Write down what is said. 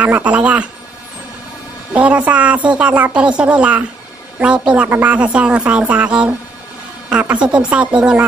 Tama talaga. Pero sa sikat na operasyon nila, may pinapabasa siyang sign sa akin. Positive side din yung mga.